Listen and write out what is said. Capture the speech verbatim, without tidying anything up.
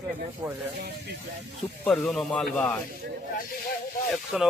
Super ઝોનો માલ ભાઈ, એકસો.